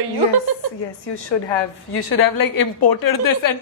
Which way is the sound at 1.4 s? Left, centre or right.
Left.